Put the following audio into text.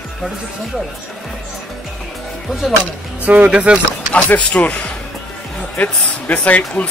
36 हुन्छ होला। कुन चाहिँ लाउने? So this is Asif store. It's beside Cool.